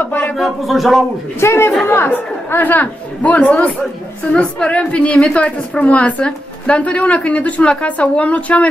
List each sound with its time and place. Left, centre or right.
0.0 s a sound: left
0.4 s speech: centre
1.4 s a man's voice: left